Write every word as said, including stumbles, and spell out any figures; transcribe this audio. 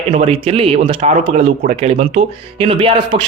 ಎನ್ನುವ ರೀತಿಯಲ್ಲಿ ಒಂದಷ್ಟು ಆರೋಪಗಳಲ್ಲೂ ಕೂಡ ಕೇಳಿಬಂತು. ಇನ್ನು ಬಿಆರ್ಎಸ್ ಪಕ್ಷ.